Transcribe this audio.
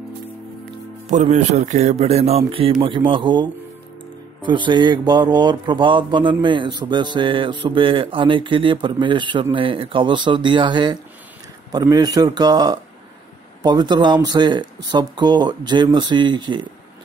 परमेश्वर के बड़े नाम की महिमा हो। फिर से एक बार और प्रभात मनन में सुबह से सुबह आने के लिए परमेश्वर ने एक अवसर दिया है। परमेश्वर का पवित्र नाम से सबको जय मसीह की।